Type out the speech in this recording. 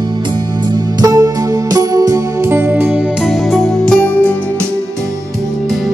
(no speech)